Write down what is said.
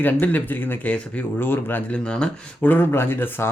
രണ്ടും ലഭിച്ചിരിക്കുന്ന KSFE Uzhavoor ബ്രാഞ്ചിൽ നിന്നാണ്. ഉഴവൂർ ബ്രാഞ്ചിന്റെ